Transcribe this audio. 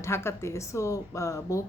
ঢাকাতে। সো বউ।